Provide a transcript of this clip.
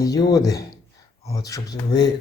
Діоди, от, щоб ви.